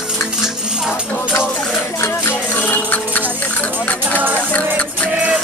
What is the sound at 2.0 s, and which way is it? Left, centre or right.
Music, left.